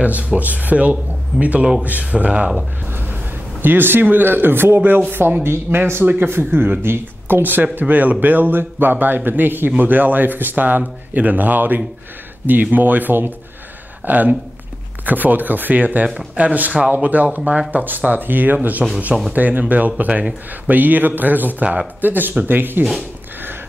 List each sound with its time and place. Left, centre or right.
0.0 s speech: right
2.9 s a sound: right
3.6 s speech: right